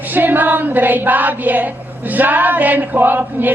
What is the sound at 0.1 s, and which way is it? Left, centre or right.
Female singing, right.